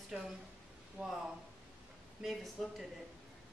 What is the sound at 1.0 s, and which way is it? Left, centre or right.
Speech, centre.